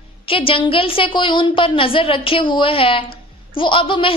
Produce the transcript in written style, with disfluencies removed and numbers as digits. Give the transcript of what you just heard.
कि जंगल से कोई उन पर नजर रखे हुए है। वो अब।